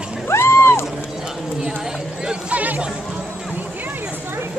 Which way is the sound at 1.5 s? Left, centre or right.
Centre.